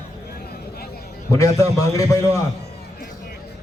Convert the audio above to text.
पुण्याचा मांगडे पैलवान.